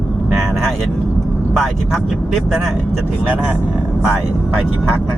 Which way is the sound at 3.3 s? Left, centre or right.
Right.